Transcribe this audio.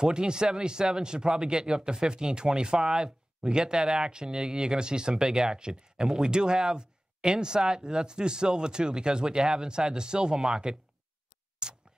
1477 should probably get you up to 1525. We get that action, you're going to see some big action. And what we do have inside, let's do silver too, because what you have inside the silver market